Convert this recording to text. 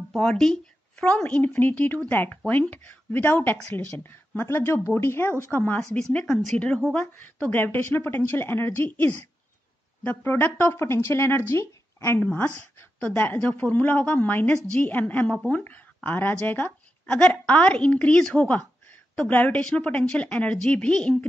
Body from infinity to that point without acceleration. मतलब जो body है उसका मास भी इसमें कंसीडर होगा। तो gravitational potential energy is the product of potential energy and mass. तो जो फॉर्मूला होगा minus GMM upon R आ जाएगा। अगर are increase होगा तो gravitational potential energy भी इंक्रीज।